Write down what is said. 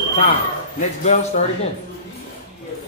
Time. Next bell, start again.